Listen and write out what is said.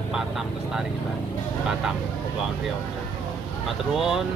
Batam Lestari, Batam, Kepulauan Riau. Matur nuwun.